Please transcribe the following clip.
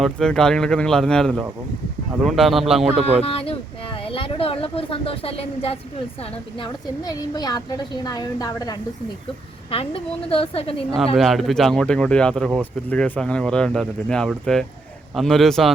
അവിടുത്തെ കാര്യങ്ങളൊക്കെ നിങ്ങൾ അറിഞ്ഞായിരുന്നല്ലോ. അപ്പം അതുകൊണ്ടാണ് നമ്മൾ അങ്ങോട്ട് പോയത്. കാണാനും എല്ലാവരും കൂടെ ഉള്ളപ്പോൾ ഒരു സന്തോഷമല്ലേ എന്ന് വിചാരിച്ചിട്ട് വിളിച്ചതാണ്. പിന്നെ അവിടെ ചെന്ന് കഴിയുമ്പോൾ യാത്രയുടെ ക്ഷീണമായതുകൊണ്ട് അവിടെ 2 ദിവസം നിൽക്കും. 2-3 ദിവസമൊക്കെ നിന്നിട്ടാണ് പിന്നെ അടുപ്പിച്ച് അങ്ങോട്ടും ഇങ്ങോട്ടും യാത്ര, ഹോസ്പിറ്റൽ കേസ് അങ്ങനെ കുറേ ഉണ്ടായിരുന്നു. പിന്നെ അവിടുത്തെ അന്നൊരു ദിവസം.